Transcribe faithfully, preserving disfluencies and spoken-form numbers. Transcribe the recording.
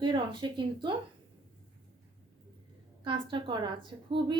এর অংশে কিন্তু কাজটা করা আছে, খুবই।